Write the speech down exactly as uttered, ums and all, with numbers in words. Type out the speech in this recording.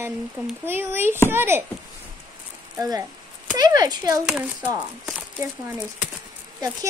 And completely shut it. Okay. Favorite children's songs. This one is The